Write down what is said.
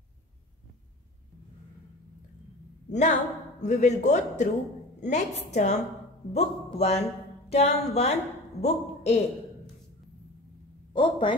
Now we will go through next term, Book 1, Term 1, Book A. Open.